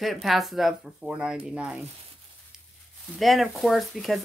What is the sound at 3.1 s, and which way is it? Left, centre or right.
Speech, centre.